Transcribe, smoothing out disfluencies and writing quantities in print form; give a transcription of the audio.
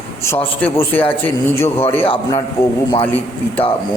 ষষ্ঠে বসে আছে নিজ ঘরে আপনার প্রভু মালিক পিতা।